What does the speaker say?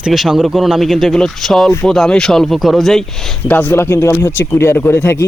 থেকে সংগ্রহ করুন। আমি কিন্তু এগুলো স্বল্প দামে স্বল্প খরচেই গাছগুলো কিন্তু আমি হচ্ছে কুরিয়ার করে থাকি।